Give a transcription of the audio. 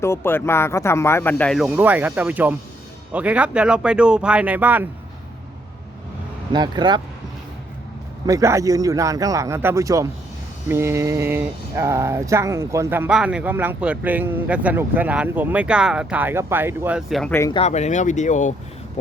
ตูเปิดมาเขาทำไม้บันไดลงด้วยครับท่านผู้ชม โอเคครับ เดี๋ยวเราไปดูภายในบ้าน นะครับ ไม่กล้ายืนอยู่นานข้างหลังนะท่านผู้ชม มี ช่างคนทำบ้านเนี่ยกำลังเปิดเพลงกันสนุกสนาน ผมไม่กล้าถ่ายเข้าไปดูว่าเสียงเพลงกล้าไปในเนื้อวิดีโอ